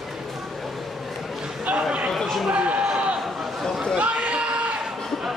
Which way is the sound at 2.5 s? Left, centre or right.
Right.